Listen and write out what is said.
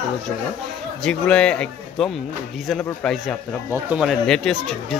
জন্য, যেগুলো একদম রিজনেবল প্রাইসে আপনারা বর্তমানে লেটেস্ট।